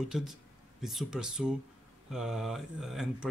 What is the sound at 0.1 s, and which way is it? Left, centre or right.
Speech, centre.